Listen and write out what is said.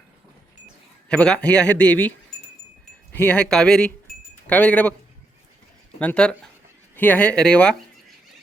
हे बघा, ही आहे देवी, ही आहे कावेरी. कावेरीकडे बघ. नंतर ही आहे रेवा.